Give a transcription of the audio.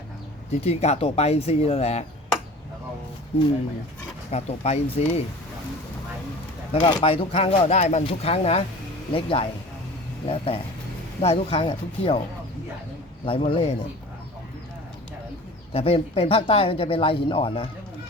จริงๆกะตกปลาอินทรีนั่นแหละ กะตกปลาอินทรี แล้วก็ไปทุกครั้งก็ได้มันทุกครั้งนะ เล็กใหญ่ แล้วแต่ ได้ทุกครั้งอ่ะทุกเที่ยว ไหลมอลเล่เนี่ย แต่เป็นภาคใต้มันจะเป็นลายหินอ่อนนะ